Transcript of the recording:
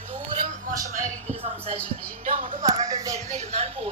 ദൂരം മോശമായ രീതിയിൽ സംസാരിച്ചിട്ടുണ്ട്. ജിന്റോ അങ്ങോട്ട് പറഞ്ഞിട്ടുണ്ട്. എന്നിരുന്നാൽ പോലും.